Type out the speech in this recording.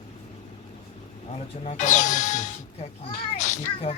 আলোচনা করা হয়েছে। শিক্ষা কি? শিক্ষা।